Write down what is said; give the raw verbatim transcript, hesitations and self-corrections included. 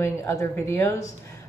Other videos.